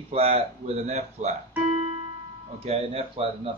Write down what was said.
Flat with an F flat. Okay, an F flat is nothing.